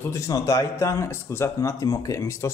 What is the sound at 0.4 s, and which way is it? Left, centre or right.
Speech, left.